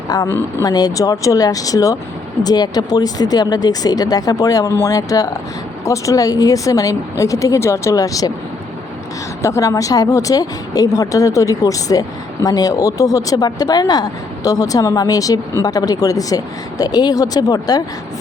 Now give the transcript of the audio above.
মানে জ্বর চলে আসছিল। যে একটা পরিস্থিতি আমরা দেখছি, এটা দেখার পরে আমার মনে একটা কষ্ট লাগে গেছে, মানে ওইখান থেকে জ্বর চলে আসছে। তখন আমার সাহেব হচ্ছে এই ভর্তাটা তৈরি করছে, মানে ও তো হচ্ছে বাটতে পারে না, তো হচ্ছে আমার মামি এসে বাটাবাটি করে দিছে। তো এই হচ্ছে ভর্তার।